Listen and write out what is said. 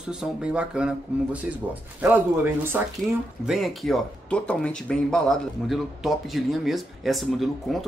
Construção bem bacana, como vocês gostam. Ela duas vem no saquinho, vem aqui, ó, totalmente bem embalada, modelo top de linha mesmo. Essa modelo Control.